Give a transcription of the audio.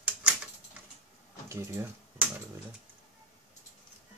Geliyor. Bunları böyle.